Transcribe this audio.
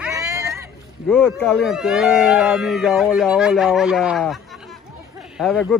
Good, caliente, amiga, hola, hola, hola. Have a good.